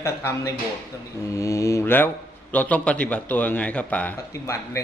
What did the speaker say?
ก็ทำในโบสถ์ก็มี แล้วเราต้องปฏิบัติตัวยังไงครับป๋า ปฏิบัติ